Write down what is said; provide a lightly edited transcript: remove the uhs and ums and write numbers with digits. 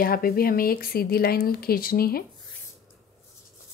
यहाँ पे भी हमें एक सीधी लाइन खींचनी है।